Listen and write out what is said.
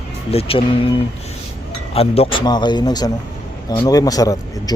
Lechon Andok's, mga kainags, ano. Ano kaya masarap?